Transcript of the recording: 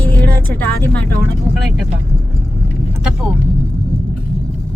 ഈ വീട് വെച്ചിട്ട് ആദ്യമായിട്ട് ഓണപ്പൂക്കളം ഇട്ടപ്പോ അത്തപ്പൂ.